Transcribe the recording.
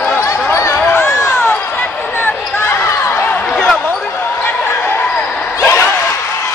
Get up, Loaded.